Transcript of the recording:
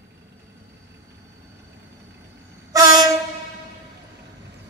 (no speech)